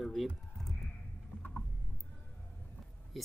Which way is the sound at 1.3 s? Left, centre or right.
Left.